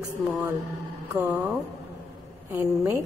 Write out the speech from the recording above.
Small curve and make.